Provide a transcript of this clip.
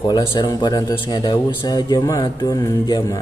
Qala sareng parantos ngadawuh saha jamaatun jamaah.